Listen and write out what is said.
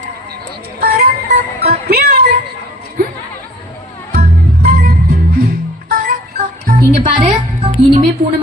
இங்க பாரு, இனிமே பூனை.